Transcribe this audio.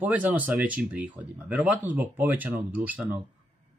Povezano sa većim prihodima, verovatno zbog povećanog društvenog.